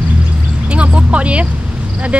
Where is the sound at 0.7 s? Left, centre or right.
Right.